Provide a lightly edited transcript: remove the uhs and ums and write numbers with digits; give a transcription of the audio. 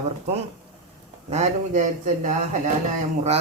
എല്ലാവർക്കും എല്ലാവരും വിചാരിച്ച എല്ലാ ഹലാലായ.